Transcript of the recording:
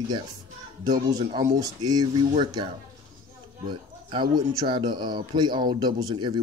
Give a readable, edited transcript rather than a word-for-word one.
Got doubles in almost every workout. But I wouldn't try to play all doubles in every